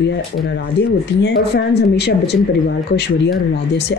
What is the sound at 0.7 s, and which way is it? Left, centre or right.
Speech, left.